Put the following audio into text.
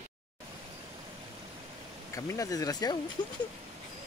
Camina, desgraciado.